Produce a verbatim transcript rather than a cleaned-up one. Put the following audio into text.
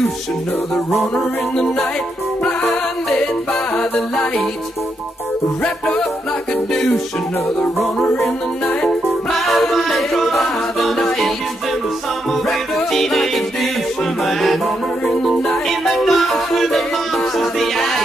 Another runner in the night, blinded by the light. Wrapped up like a douche, another runner in the night, blinded by the light. Wrapped up like a douche, another runner in the night. In the dark with the monsters, the